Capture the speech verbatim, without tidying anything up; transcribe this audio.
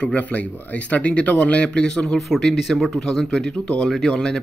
Photograph লাগিব। Starting date of online application হ'ল fourteen December two thousand twenty two। তো already online.